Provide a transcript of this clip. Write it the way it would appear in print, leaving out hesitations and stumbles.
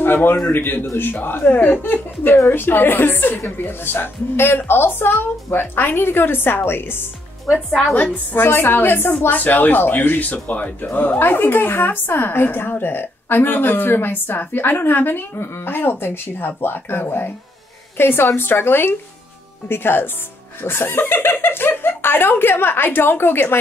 I wanted her to get into the shot. There she is. She can be in the shot. And also, what? I need to go to Sally's. What's Sally's? So I can get some black nail polish. Sally's Beauty Supply, duh. I think I have some. I doubt it. I'm gonna look through my stuff. I don't have any? Mm-mm. I don't think she'd have black, no way. Okay, so I'm struggling because, listen, I don't go get my